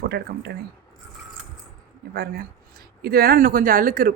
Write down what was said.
Photo எடுக்க மாட்டேனே. இங்க பாருங்கள், இது வேணால் இன்னும் கொஞ்சம் அழுக்கு இருக்கும்.